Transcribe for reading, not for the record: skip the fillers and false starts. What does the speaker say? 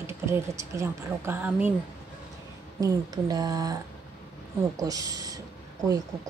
Diberi rezeki yang barokah, amin. Ini Bunda ngukus kue kukus.